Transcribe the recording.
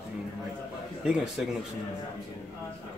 Like he can signal some.